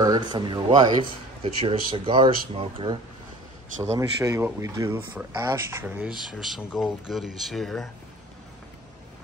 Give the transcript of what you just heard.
Heard from your wife that you're a cigar smoker. So let me show you what we do for ashtrays. Here's some gold goodies here.